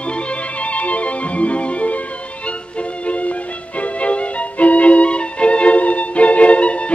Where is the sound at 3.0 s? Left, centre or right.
Left.